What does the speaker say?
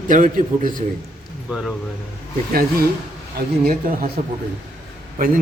त्यावेळचे photo सगळे. बरोबर. त्याच्या आधी अजून एक असा फोटो आहे. पहिल्यांदा.